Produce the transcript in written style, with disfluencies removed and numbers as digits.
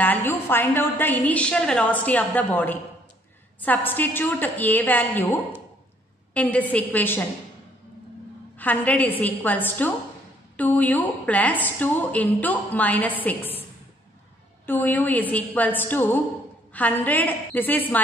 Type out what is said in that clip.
Value, find out the initial velocity of the body. Substitute A value in this equation. 100 is equals to 2u plus 2 into minus 6. 2u is equals to 100. This is